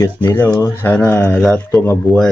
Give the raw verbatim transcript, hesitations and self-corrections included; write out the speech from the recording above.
Cute nila oh. Sana lahat to mabuhay.